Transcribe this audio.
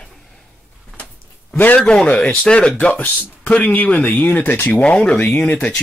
They're going to, instead of putting you in the unit that you want or the unit that